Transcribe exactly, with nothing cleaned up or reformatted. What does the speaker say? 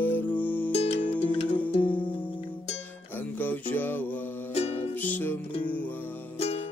Engkau jawab semua.